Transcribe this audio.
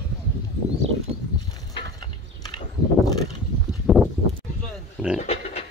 Đấy.